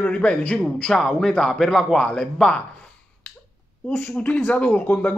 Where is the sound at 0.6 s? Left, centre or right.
Centre.